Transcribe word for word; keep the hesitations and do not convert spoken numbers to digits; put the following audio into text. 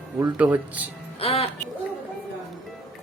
উল্টো হচ্ছে। আহ।